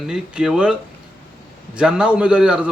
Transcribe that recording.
केवळ ज्यांना उमेदवारी अर्ज